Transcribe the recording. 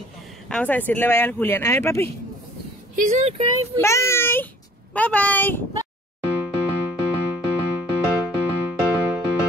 Vamos a decirle bye al Julián. A ver, papi. He's gonna cry for Bye. Bye, bye.